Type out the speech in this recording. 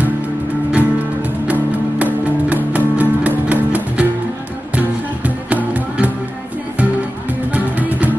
那感覺出去偷玩，大車是的娛樂美感。